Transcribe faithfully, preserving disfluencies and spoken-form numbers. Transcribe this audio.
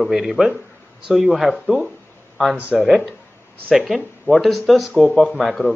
Variable? So you have to answer it. Second, what is the scope of macro?